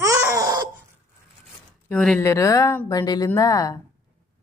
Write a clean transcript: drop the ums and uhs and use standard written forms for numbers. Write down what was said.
ఎవరు వెళ్ళారు? బండి వెళ్ళిందా?